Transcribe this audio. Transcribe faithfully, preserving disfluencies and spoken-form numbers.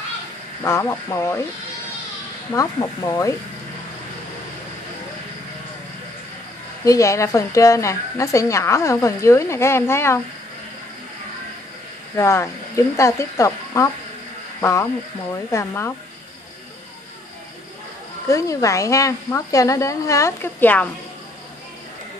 Bỏ một mũi, móc một mũi. Như vậy là phần trên nè, nó sẽ nhỏ hơn phần dưới nè, các em thấy không? Rồi, chúng ta tiếp tục móc, bỏ một mũi và móc. Cứ như vậy ha, móc cho nó đến hết cái vòng.